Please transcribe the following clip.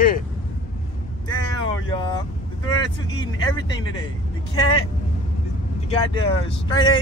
Damn, y'all. The 302 eating everything today. The cat, the goddamn straight.